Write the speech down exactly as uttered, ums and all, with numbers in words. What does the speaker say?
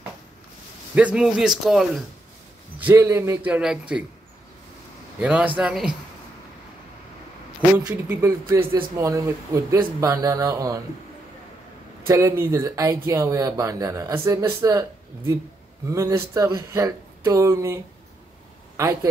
This movie is called J L Make the Right Thing. You know understand me? Going through the people's place this morning with, with this bandana on, telling me that I can't wear a bandana. I said, Mister, the Minister of Health told me I can.